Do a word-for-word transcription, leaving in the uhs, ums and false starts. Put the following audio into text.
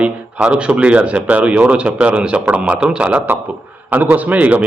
ఫారూక్ షుబ్లీ గారు చెప్పారు, ఎవరో చెప్పారు అని చెప్పడం మాత్రం చాలా తప్పు. అందుకోసమే ఇక.